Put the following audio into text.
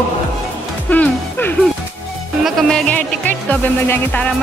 हम लोग को मिल गया है टिकट, तो अभी हम लोग जाएंगे तारा।